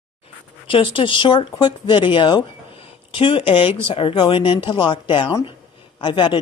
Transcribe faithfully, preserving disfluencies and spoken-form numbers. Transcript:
Just a short, quick video. Two eggs are going into lockdown. I've added